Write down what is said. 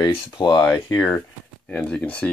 Supply here, and as you can see,